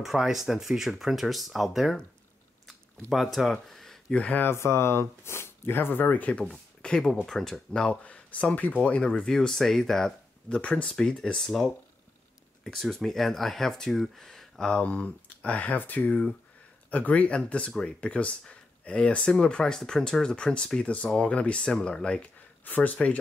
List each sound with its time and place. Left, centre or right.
0.0 s speech: centre
3.1 s speech: centre
3.6 s a sound: centre
4.1 s speech: left
4.4 s speech: left
6.4 s a sound: centre
7.2 s speech: centre
10.6 s speech: centre
12.8 s speech: centre
14.8 s speech: left
22.7 s speech: left